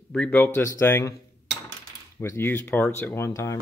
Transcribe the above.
Rebuilt this thing with used parts at one time.